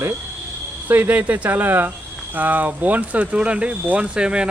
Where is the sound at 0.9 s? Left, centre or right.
Right.